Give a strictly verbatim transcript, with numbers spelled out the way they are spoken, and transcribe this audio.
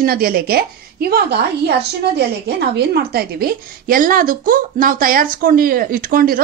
ಅರಿಶಿಣದ ಎಲೆಗೆ. ಇವಾಗ ಈ ಅರಿಶಿಣದ ಎಲೆಗೆ ನಾವೇನ್ ಮಾಡ್ತಾ ಇದೀವಿ, ಎಲ್ಲದಕ್ಕೂ ನಾವು ತಯಾರಿಸ್ಕೊಂಡು ಇಟ್ಕೊಂಡಿರೋ.